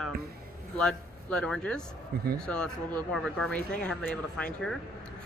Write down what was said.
Blood oranges. So it's a little bit more of a gourmet thing I haven't been able to find here.